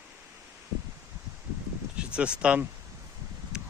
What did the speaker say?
Чи це стан?